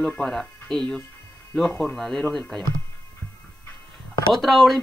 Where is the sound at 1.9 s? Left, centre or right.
Centre.